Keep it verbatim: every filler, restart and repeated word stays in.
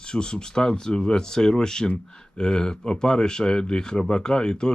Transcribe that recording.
Цю субстанцію, в цей розчин е, опариша або хробака і теж.